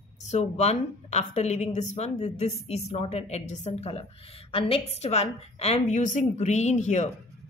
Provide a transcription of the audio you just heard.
So one, after leaving this one, this is not an adjacent color. And next one, I am using green here.